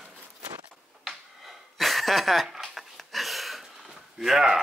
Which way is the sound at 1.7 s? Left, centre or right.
Centre.